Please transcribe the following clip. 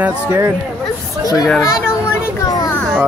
Not scared? I'm scared. So you got to I don't want to go on.